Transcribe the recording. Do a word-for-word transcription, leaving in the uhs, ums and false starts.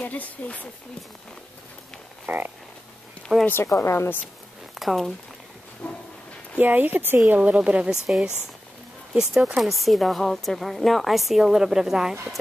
Get his face if we do. Alright. We're going to circle around this cone. Yeah, you could see a little bit of his face. You still kind of see the halter part. No, I see a little bit of his eye. It's